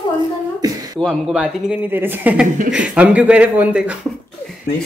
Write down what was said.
तू हमको बात ही नहीं करनी तेरे से। हम क्यों करे फोन देखो। नहीं।